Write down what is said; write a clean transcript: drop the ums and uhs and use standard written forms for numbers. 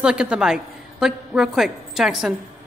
Look at the mic. Look real quick, Jackson.